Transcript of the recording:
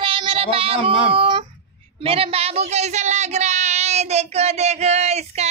मेरा बाबू, मेरा बाबू कैसा लग रहा है? देखो देखो इसका।